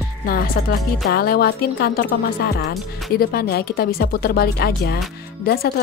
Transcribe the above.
Nah, setelah kita lewatin kantor pemasaran, di depannya kita bisa putar balik aja. Dan setelah